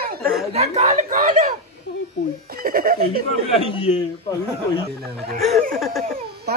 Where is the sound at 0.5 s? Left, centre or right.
Right.